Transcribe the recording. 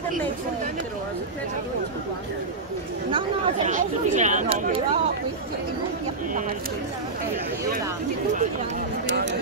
Mezzo litro, No, no, xe mezo litro, però questi sono tuti grandi.